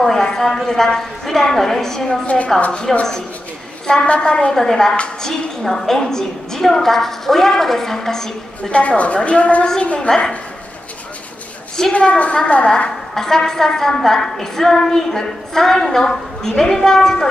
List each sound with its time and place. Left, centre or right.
0.0 s a sound: centre
0.7 s a woman's voice: centre
2.2 s a woman's voice: left
2.8 s a woman's voice: centre
4.6 s a woman's voice: centre
8.7 s a woman's voice: left; by 10.3 s centre
11.9 s a woman's voice: left
12.6 s a woman's voice: centre